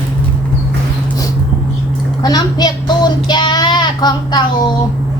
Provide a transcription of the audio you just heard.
ขนมเปียกปูนจ้าของเก่า